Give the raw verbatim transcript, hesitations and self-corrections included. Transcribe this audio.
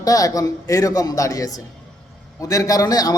এখন এইরকম দাঁড়িয়েছে ওদের কারণে।